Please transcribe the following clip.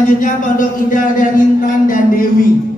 Selanjutnya Pondok Indah ada Rintan dan Dewi.